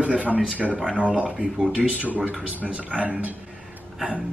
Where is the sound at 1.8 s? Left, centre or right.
Right.